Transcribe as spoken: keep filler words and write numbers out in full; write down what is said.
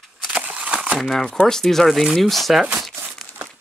And then, of course, these are the new sets.